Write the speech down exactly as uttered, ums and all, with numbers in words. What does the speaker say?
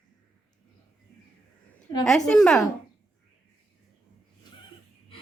এই সিম্বা।